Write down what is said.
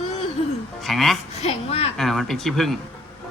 แข็งไหม แข็งมาก เออมันเป็นขี้ผึ้ง